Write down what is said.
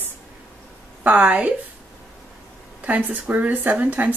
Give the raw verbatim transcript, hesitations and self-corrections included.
five times the square root of seven times